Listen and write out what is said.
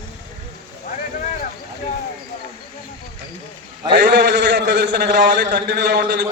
ఐదవ జతగా ప్రదర్శనకు రావాలి. కంటిన్యూగా ఉండాలి.